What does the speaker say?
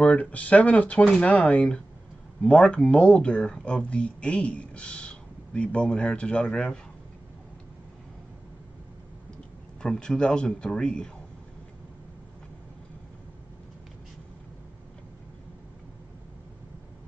7 of 29, Mark Mulder of the A's, the Bowman Heritage autograph from 2003.